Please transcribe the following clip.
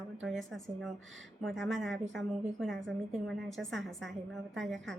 vaṇṇavanto yasassino, modamānā abhikkāmuṃ bhikkhūnaṃ samitiṃ vanaṃ. Chasahassā hemavatā yakkhā